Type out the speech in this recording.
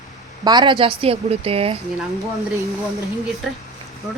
ಭಾರ ಜಾಸ್ತಿ ಆಗ್ಬಿಡುತ್ತೆ. ನೀನು ಹಂಗೂ ಅಂದರೆ ಹಿಂಗೂ ಅಂದರೆ ಹಿಂಗಿಟ್ರೆ ನೋಡು.